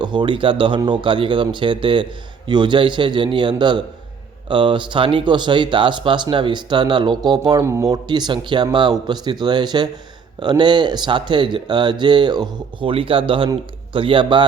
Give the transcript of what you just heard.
હોળિકા દહનનો કાર્યક્રમ છે તે યોજાય છે, જેની અંદર સ્થાનિકો સહિત આસપાસના વિસ્તારના લોકો પણ મોટી સંખ્યામાં ઉપસ્થિત રહે છે અને સાથે જ જે હોલિકા દહન કર્યા બાદ.